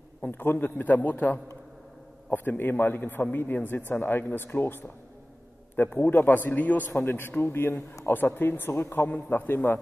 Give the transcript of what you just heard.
Und gründet mit der Mutter auf dem ehemaligen Familiensitz ein eigenes Kloster. Der Bruder Basilius, von den Studien aus Athen zurückkommend, nachdem er